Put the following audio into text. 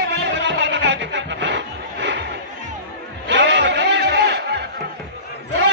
चलो जल्दी से।